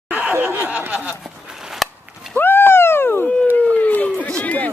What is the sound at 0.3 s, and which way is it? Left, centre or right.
Snicker, right.